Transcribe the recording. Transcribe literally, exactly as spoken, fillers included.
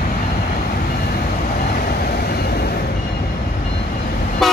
(no speech)